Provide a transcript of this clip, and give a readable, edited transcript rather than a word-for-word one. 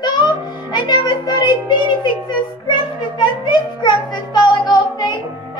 I never thought I'd see anything so scrumptious as this scrumptious solid gold thing.